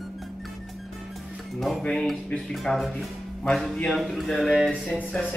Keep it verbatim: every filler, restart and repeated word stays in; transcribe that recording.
Não vem especificado aqui, mas o diâmetro dela é cento e sessenta.